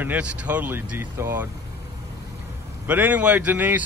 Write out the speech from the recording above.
And it's totally thawed. But anyway, Denise,